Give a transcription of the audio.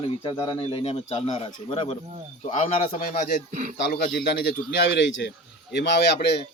વિચારધારાને લઈને અમે ચાલનારા છે, બરાબર? તો આવનારા સમયમાં જે તાલુકા જિલ્લાની જે ચૂંટણી આવી રહી છે, એમાં હવે આપણે